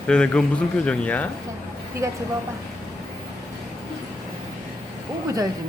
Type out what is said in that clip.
도현아, 그건 무슨 표정이야? 자, 네가 집어봐. 오구 잘.